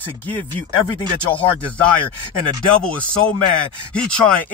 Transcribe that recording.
To give you everything that your heart desire. And the devil is so mad. He trying.